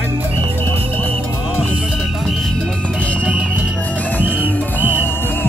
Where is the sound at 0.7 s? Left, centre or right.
Left.